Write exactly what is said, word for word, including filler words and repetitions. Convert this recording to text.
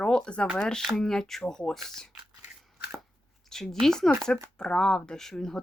Про завершення чогось. Чи дійсно це правда, що він готовий?